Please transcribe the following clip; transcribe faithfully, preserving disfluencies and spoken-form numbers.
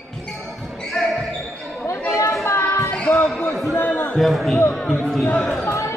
Thirty, fifteen.